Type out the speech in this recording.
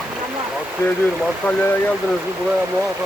Tavsiye ediyorum. Antalya'ya geldiniz mi buraya muhakkak.